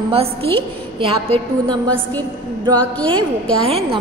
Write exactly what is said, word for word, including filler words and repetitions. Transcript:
Numbers की यहाँ पे टू नंबर्स की ड्रॉ की है, वो क्या है?